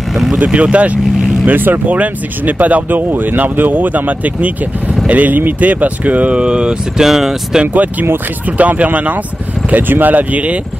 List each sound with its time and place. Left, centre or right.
0.1 s speech: centre
0.5 s speech: right
7.6 s speech: right